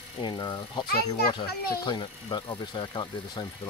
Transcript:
in hot soapy water to clean it, but obviously I can't do the same for the